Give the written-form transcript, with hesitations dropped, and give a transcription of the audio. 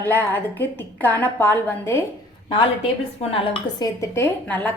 அதுக்கு திக்கான பால் வந்து 4 டேபிள் ஸ்பூன் அளவுக்கு சேர்த்துட்டு நல்லா.